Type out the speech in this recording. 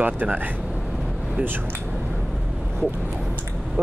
合ってない。よいしょ。ほ。